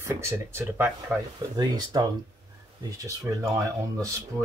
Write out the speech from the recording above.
Fixing it to the back plate, but these don't. These just rely on the spring.